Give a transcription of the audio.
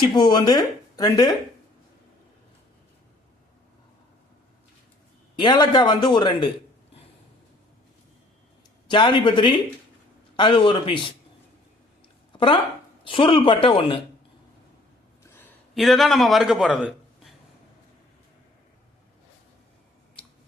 பூ வந்து 2, ஏலக்காய் வந்து ஒரு 2, ஜாதிபத்திரி அது ஒரு பீஸ், அப்புறம் சுருள் பட்டை 1. இதை தான் நம்ம வறுக்க போகிறது.